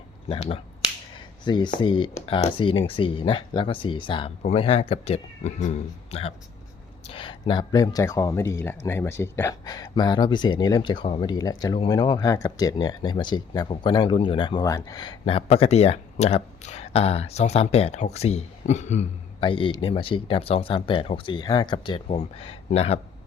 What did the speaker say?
นะครับเนาะ4 4 4 1 4นะแล้วก็ 4 3 ผมให้5กับ7อื้อหือนะครับ นะครับเริ่มใจคอไม่ดีแล้วในมาชิกนะมารอบพิเศษนี้เริ่มใจคอไม่ดีแล้วจะลงไหมเนาะ5กับ7เนี่ยในมาชิกนะผมก็นั่งลุ้นอยู่นะเมื่อวานนะครับปกติอะนะครับ2 3 8 6 4อื้อหือไปอีกในมาชิกนะครับ2 3 8 6 4 5กับ7ผมนะครับ